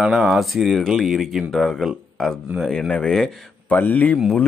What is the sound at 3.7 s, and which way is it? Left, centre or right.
Speech, left.